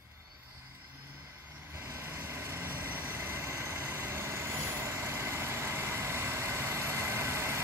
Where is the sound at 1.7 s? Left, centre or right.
Right.